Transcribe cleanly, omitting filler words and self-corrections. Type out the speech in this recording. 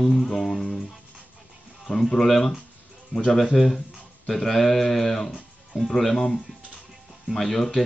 Con un problema, muchas veces te trae un problema mayor que.